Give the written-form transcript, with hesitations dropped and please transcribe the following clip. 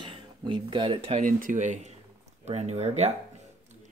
We've got it tied into a brand new air gap.